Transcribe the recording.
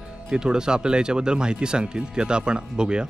ते थोडंसं आपल्याला याच्याबद्दल माहिती सांगतील, ती आता आपण बघूया.